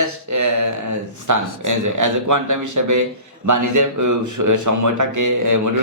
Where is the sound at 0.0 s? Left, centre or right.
Right.